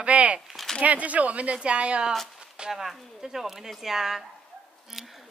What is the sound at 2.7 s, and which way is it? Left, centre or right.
A man's voice, centre.